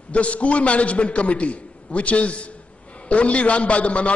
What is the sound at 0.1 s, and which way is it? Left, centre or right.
A man's voice, left.